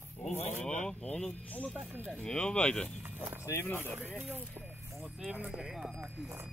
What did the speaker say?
100. 138. Heel beter. 37. 137.